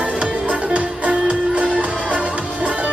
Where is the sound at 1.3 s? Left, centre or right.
Right.